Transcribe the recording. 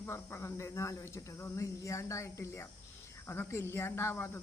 പുറപ്പെടണ്ടേന്ന് ആലോചിച്ചിട്ട് അതൊന്നും ഇല്ലാണ്ടായിട്ടില്ല. അതൊക്കെ ഇല്ലാണ്ടാവാത്തത്.